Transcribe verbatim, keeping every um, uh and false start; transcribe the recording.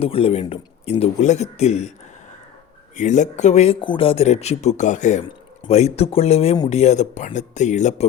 கொள்ள வேண்டும். இந்த உலகத்தில் இழக்கவே கூடாத ரட்சிப்புக்காக வைத்து கொள்ளவே முடியாத பணத்தை இழப்ப.